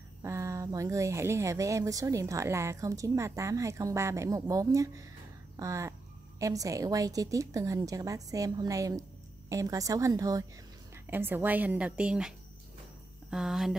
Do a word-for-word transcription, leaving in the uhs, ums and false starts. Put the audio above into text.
Và mọi người hãy liên hệ với em với số điện thoại là không chín ba tám hai không ba bảy một bốn nhé. À, em sẽ quay chi tiết từng hình cho các bác xem. Hôm nay em, em có sáu hình thôi. Em sẽ quay hình đầu tiên này. À, hình